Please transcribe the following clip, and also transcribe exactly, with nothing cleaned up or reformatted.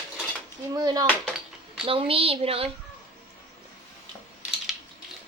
ฝีมือน้อง น้องมี่พี่น้องเอ้ย